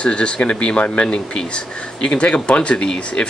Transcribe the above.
This is just going to be my mending piece. You can take a bunch of these. If